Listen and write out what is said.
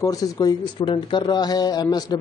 Courses कोई student कर रहा है, MSW।